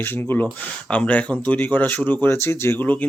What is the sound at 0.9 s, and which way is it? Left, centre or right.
Speech, left.